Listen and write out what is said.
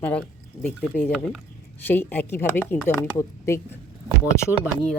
আপনারা দেখতে পেয়ে যাবেন। সেই একইভাবে কিন্তু আমি প্রত্যেক বছর বানিয়ে।